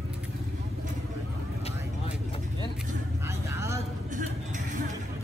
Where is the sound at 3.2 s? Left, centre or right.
Centre.